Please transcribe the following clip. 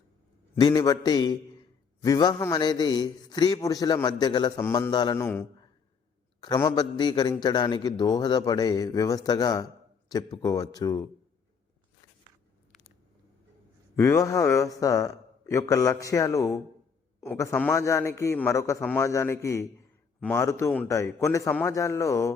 దీన్ని బట్టి వివాహం అనేది స్త్రీ పురుషుల మధ్య గల సంబంధాలను క్రమబద్ధీకరించడానికి దోహదపడే వ్యవస్థగా చెప్పుకోవచ్చు. వివాహ వ్యవస్థ యొక్క లక్ష్యాలు ఒక సమాజానికి మరొక సమాజానికి మారుతూ ఉంటాయి. కొన్ని సమాజాల్లో.